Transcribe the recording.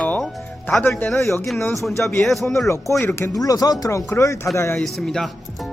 닫을 때는 여기 있는 손잡이에 손을 넣고 이렇게 눌러서 트렁크를 닫아야 했습니다.